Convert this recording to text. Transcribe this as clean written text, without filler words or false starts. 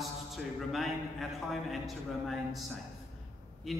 To remain at home and to remain safe. In